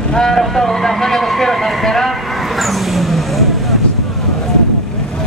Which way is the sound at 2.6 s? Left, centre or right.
Centre.